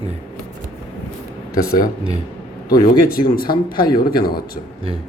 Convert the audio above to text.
네. 됐어요? 네. 또 요게 지금 3파이 요렇게 나왔죠. 네.